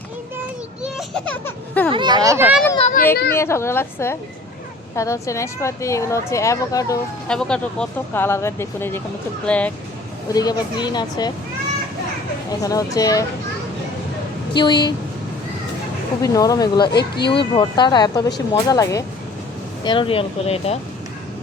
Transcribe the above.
Cake নিয়ে ঝগড়া লাগছে। সাথে হচ্ছে নাশপাতি, এগুলো হচ্ছে অ্যাভোকাডো। অ্যাভোকাডো কত কালারের দেখুন, এই যেখানে হচ্ছে ব্ল্যাক, ওদিকে আবার গ্রিন আছে। এখানে হচ্ছে কিউই, খুবই নরম এগুলো। এই কিউই ভর্তাটা এত বেশি মজা লাগে। 13 রিয়াল করে এটা।